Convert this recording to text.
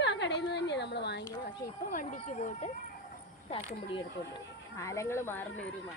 ആ കടയിൽ നിന്ന് തന്നെയാണ് നമ്മൾ വാങ്ങിക്കുന്നത്. പക്ഷേ ഇപ്പോൾ വണ്ടിക്ക് പോയിട്ട് ചാക്കും പൊടി എടുത്തുകൊണ്ട് വരും. കാലങ്ങൾ മാറുന്ന ഒരു.